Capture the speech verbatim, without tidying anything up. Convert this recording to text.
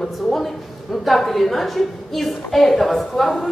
Моционы, но так или иначе из этого складываются.